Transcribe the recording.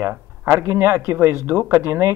Argi ne akivaizdu, kad jinai